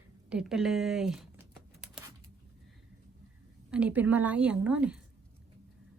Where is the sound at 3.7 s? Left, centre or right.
Centre.